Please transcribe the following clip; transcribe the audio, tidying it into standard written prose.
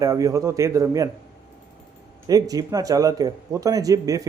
આવ્યો હતો. તે દરમિયાન એક જીપના ચાલકે પોતાની જીપ બે.